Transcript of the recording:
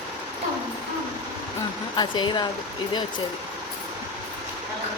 ఆహా, ఆ చేయి రాదు, ఇదే వచ్చేది.